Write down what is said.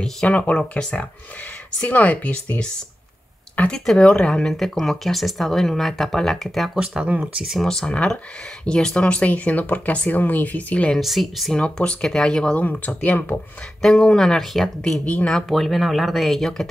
Religión o lo que sea. Signo de Piscis. A ti te veo realmente como que has estado en una etapa en la que te ha costado muchísimo sanar, y esto no estoy diciendo porque ha sido muy difícil en sí, sino pues que te ha llevado mucho tiempo. Tengo una energía divina, vuelven a hablar de ello, que te